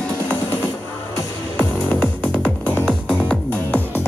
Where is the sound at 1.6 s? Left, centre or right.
Left.